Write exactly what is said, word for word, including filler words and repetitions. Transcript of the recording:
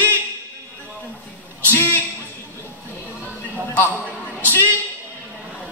G. 아, G.